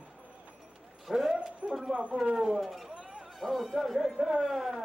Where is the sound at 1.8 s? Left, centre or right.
Right.